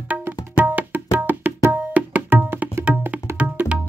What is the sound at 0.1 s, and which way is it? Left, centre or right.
Tabla, centre.